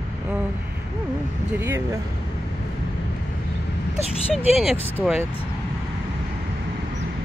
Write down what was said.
Ну, деревья. Это ж все денег стоит.